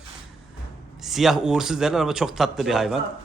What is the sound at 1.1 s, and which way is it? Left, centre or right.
Speech, centre.